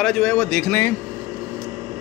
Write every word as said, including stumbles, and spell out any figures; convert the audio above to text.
जो है वो देखना है।